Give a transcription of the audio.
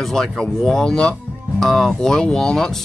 It's like a walnut, oil walnut.